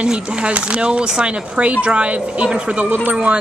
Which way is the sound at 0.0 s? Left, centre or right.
Right.